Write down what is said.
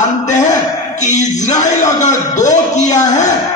जानते हैं कि इजराइल अगर दो किया है।